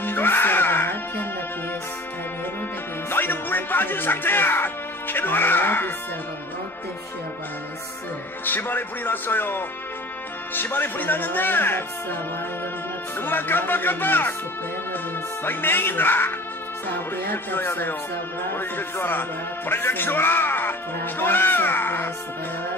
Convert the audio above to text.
기도하라. 너희는 물에 빠진 상태야. 기도하라. 집안에 불이 났어요. 집안에 불이 났는데 눈만 깜빡깜빡. 너희 맹인들아. 부르짖어 기도해야 돼요. 부르짖어 기도하라. 부르짖어 기도하라. 기도하라.